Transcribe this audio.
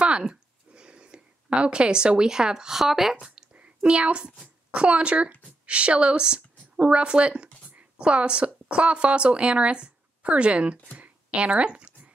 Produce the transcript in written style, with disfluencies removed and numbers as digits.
Fun. Okay, so we have Hoppip, Meowth, Clauncher, Shellos, Rufflet, Claw Fossil Anorith, Persian Anorith,